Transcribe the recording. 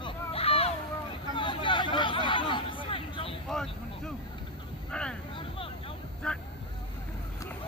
4, 22. Ready. Set.